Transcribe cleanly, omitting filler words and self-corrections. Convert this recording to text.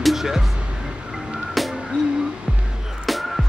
Chef.